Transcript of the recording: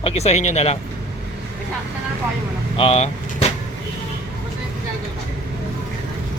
Pag-isahin nyo na lang. Isa na lang po kayo, ano? Oo.